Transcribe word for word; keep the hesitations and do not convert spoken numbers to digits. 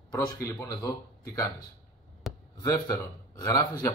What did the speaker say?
Πρόσεχε λοιπόν εδώ τι κάνεις. Δεύτερον, γράφεις για